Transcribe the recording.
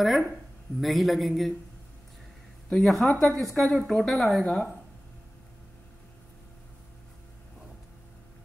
नहीं लगेंगे। तो यहां तक इसका जो टोटल आएगा।